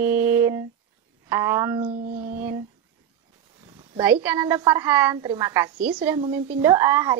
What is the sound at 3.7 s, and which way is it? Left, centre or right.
Speech, centre.